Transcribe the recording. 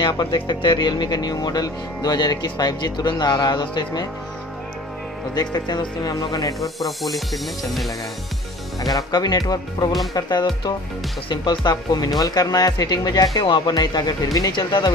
यहाँ पर देख सकते हैं Realme का new model 2021 5G तुरंत आ रहा है दोस्तों इसमें। तो देख सकते हैं दोस्तों हम लोग का नेटवर्क पूरा फुल स्पीड में चलने लगा है। अगर आपका भी नेटवर्क प्रॉब्लम करता है दोस्तों तो सिंपल सा आपको मैनुअल करना है सेटिंग में जाके वहाँ पर, नहीं तो अगर फिर भी नहीं चलता तो।